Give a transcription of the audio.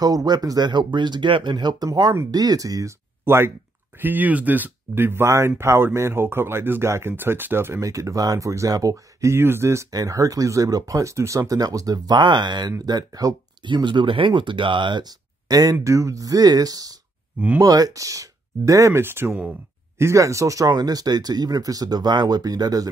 Weapons that help bridge the gap and help them harm deities. Like, he used this divine powered manhole cover. Like, this guy can touch stuff and make it divine, for example. He used this and Hercules was able to punch through something that was divine that helped humans be able to hang with the gods and do this much damage to him. He's gotten so strong in this state to even if it's a divine weapon, that doesn't